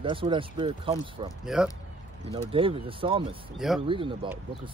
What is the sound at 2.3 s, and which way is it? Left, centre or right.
Speech, centre.